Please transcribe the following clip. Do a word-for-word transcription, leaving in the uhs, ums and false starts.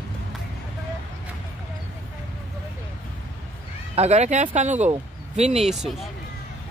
Agora quem vai ficar no gol? Vinícius.